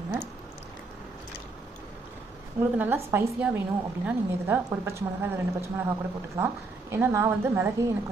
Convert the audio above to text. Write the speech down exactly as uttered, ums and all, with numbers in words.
உங்களுக்கு நல்லா ஸ்பைஸியாக வேணும் அப்படின்னா நீங்கள் இதில் ஒரு பச்சை மிளகா இல்லை ரெண்டு பச்சை மிளகா கூட போட்டுக்கலாம். ஏன்னா நான் வந்து மிளகே எனக்கு.